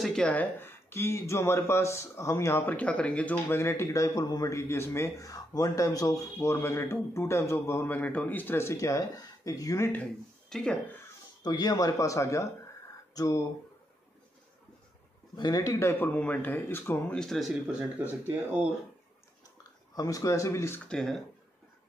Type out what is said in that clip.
से क्या है कि जो हमारे पास, हम यहाँ पर क्या करेंगे, जो magnetic dipole moment के केस में 1 times of Bohr magneton, 2 times of Bohr magneton, इस तरह से क्या है एक यूनिट है, ठीक है। तो ये हमारे पास आ गया जो magnetic dipole moment है, इसको हम इस तरह से रिप्रेजेंट कर सकते हैं और हम इसको ऐसे भी लिख सकते हैं।